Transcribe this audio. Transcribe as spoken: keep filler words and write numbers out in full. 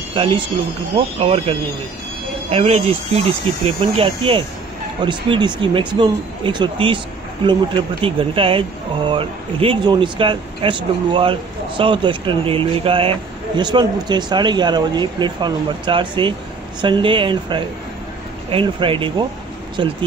चालीस किलोमीटर को कवर करने में। एवरेज स्पीड इसकी तिरपन की आती है और स्पीड इसकी मैक्सिमम एक सौ तीस किलोमीटर प्रति घंटा है। और रेक जोन इसका S W R South Western Railway का है। यशवंतपुर से साढ़े ग्यारह बजे प्लेटफॉर्म नंबर चार से Sunday and Fri and Friday को चलती।